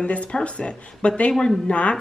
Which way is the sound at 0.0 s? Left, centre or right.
Left.